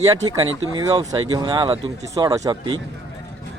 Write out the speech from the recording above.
या ठिकाणी तुम्ही व्यवसाय घेऊन आला, तुमची सोडा शॉपी.